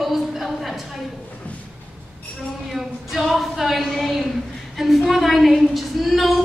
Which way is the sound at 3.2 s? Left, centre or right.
Centre.